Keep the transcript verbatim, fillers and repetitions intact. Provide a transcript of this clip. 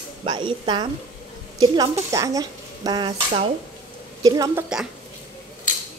bảy, tám, chín lóng tất cả nhé. ba, sáu, chín lóng tất cả.